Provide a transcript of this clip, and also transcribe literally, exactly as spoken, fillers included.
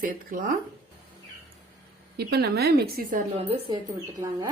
சேர்த்துக்கலாம். இப்போ நம்ம மிக்சி சாரில் வந்து சேர்த்து விட்டுக்கலாங்க.